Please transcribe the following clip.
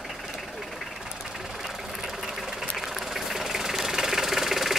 (no speech)